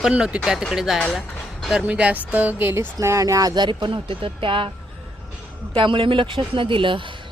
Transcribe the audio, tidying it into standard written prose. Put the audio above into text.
पण नव्हती त्या तिकडे जायला, तर मी जास्त गेलीच नाही आणि आजारी पण होते, तर त्यामुळे मी लक्षच नाही दिलं.